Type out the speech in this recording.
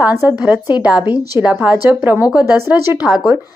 સાંસદ ભરતસિંહ ડાભી, જિલ્લા ભાજપ પ્રમુખ દશરથજી ઠાકોર.